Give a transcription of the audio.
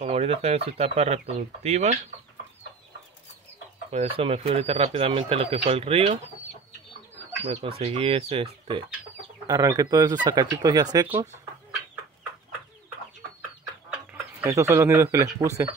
Como ahorita está en su etapa reproductiva, por eso me fui ahorita rápidamente a lo que fue el río. Me conseguí ese, arranqué todos esos zacatitos ya secos. Estos son los nidos que les puse.